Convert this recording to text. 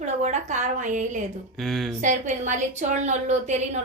కూడా కారం వేయలేదు, సరిపోయింది. మళ్ళీ చూడనోళ్ళు తెలియని.